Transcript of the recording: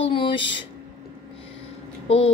Olmuş. Oo.